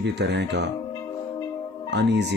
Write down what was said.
भी तरह का अनईजी।